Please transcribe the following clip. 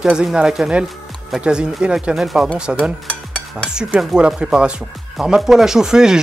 Caséine à la cannelle, la caséine et la cannelle, pardon, ça donne un super goût à la préparation. Alors ma poêle a chauffé, j'ai